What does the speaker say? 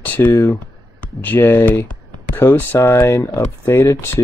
2 j cosine of theta 2.